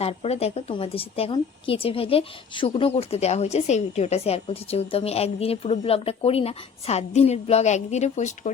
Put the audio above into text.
তারপরে দেখো তোমাদের সাথে এখন কেচে ফেলে শুকনো করতে দেওয়া হয়েছে, সেই ভিডিওটা শেয়ার করছি। যেহেতু আমি একদিনে পুরো ব্লগটা করি না, 7 দিনের ব্লগ একদিনে পোস্ট করি।